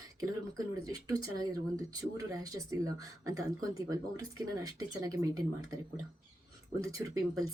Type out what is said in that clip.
ಕೆಲವರ ಮುಖ ನೋಡಿದ್ರೆ ಎಷ್ಟು ಚೆನ್ನಾಗಿದ್ರು, ಒಂದು ಚೂರು ರ್ಯಾಷಸ್ ಇಲ್ಲ ಅಂತ ಅಂದ್ಕೊತೀವಲ್ವ, ಅವರ ಸ್ಕಿನ್ನನ್ನು ಅಷ್ಟೇ ಚೆನ್ನಾಗಿ ಮೇಂಟೈನ್ ಮಾಡ್ತಾರೆ ಕೂಡ. ಒಂದು ಚೂರು ಪಿಂಪಲ್ಸ್.